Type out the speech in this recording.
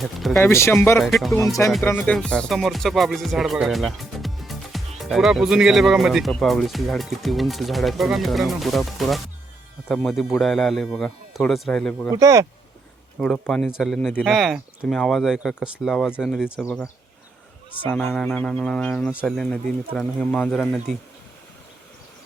काय बी 100 फीट उंच आहे मित्रांनो ते समोरचं बाबळीचं झाड बघा. शेतकऱ्याला. काय पुरा बुजून गेले बघा मध्ये. बाबळीचं झाड किती उंच झाड आहे मित्रांनो. बघा मित्रांनो. पुरा पुरा आता मध्ये बुडायला आले बघा, थोडंच राहिले बघा. कुठं? एवढं पाणी चालले नदीला. तुम्ही आवाज ऐका, कसला आवाज आहे नदीचा बघा. सणा ना ना ना ना चालले नदी मित्रांनो. हे मांजरा नदी.